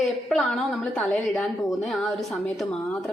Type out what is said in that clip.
എപ്പോഴാണോ നമ്മൾ തലയിലിടാൻ പോകുന്നത് ആ ഒരു സമയത്ത് മാത്രം.